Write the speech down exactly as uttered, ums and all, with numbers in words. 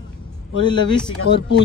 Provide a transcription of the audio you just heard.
और ये लविश और पूजा।